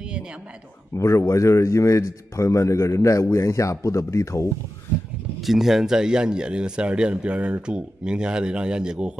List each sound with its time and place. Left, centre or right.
0.9 s a man's voice: left
5.4 s speech: centre